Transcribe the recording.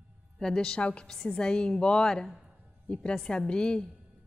Para deixar o que precisa ir embora e para se abrir.